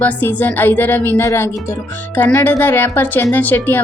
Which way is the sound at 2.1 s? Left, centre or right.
Left.